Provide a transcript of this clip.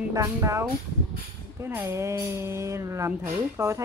Đăng đâu. Cái này làm thử coi thấy.